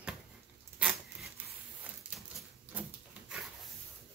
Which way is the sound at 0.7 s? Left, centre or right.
Centre.